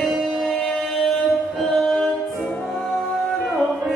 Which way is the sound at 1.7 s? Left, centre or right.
Centre.